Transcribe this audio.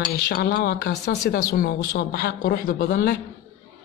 Insha Allah waa kaasa, sidaasuu noogu soo baxay quruxda badan leh.